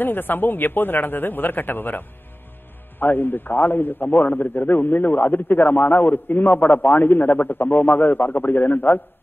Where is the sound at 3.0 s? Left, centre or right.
Left.